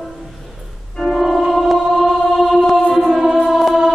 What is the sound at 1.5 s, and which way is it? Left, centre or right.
Music, centre.